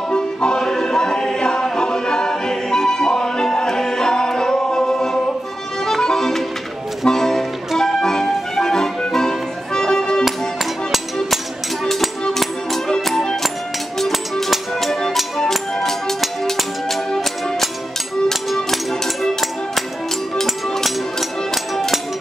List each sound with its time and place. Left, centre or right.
0.1 s music: left
5.9 s accordion: centre
7.1 s music: centre
11.8 s music: centre
13.9 s music: centre